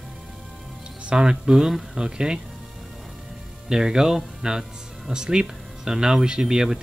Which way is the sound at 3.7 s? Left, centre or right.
Centre.